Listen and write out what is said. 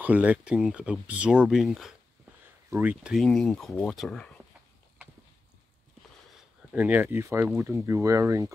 Collecting, absorbing, retaining water. And yeah, if I wouldn't be wearing